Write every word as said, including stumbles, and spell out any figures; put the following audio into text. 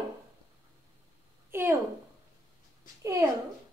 L, L.